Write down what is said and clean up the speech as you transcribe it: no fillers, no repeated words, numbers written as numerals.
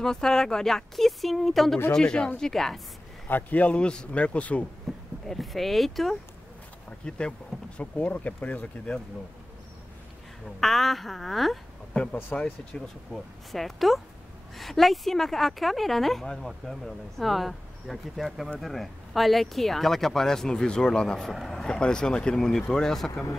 Mostrar agora. Aqui sim, então, do botijão de gás. Aqui a luz Mercosul. Perfeito. Aqui tem o socorro, que é preso aqui dentro. Aham. A tampa sai e se tira o socorro. Certo. Lá em cima a câmera, né? Tem mais uma câmera lá em cima. Ó. E aqui tem a câmera de ré. Olha aqui, ó. Aquela que aparece no visor lá na frente, que apareceu naquele monitor, é essa câmera.